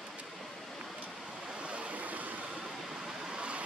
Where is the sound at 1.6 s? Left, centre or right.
Right.